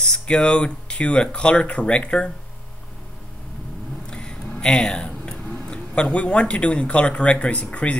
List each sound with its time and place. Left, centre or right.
0.1 s speech: centre
4.1 s a sound: centre
5.7 s speech: centre